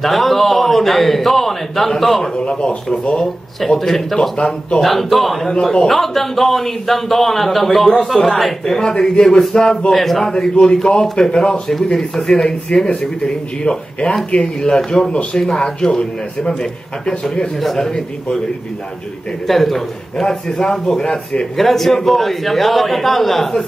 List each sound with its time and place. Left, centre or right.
0.0 s a man's voice: centre
2.3 s a man's voice: left
3.6 s a man's voice: centre
5.5 s a man's voice: centre
5.9 s a man's voice: centre
12.7 s a man's voice: left
19.4 s a man's voice: centre; by 21.5 s left
21.5 s a man's voice: centre